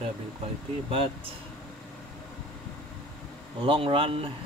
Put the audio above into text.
Build quality, but long run.